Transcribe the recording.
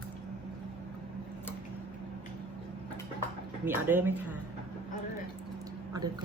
มีออเดอร์ไหมคะ เอาเลย ออเดอร์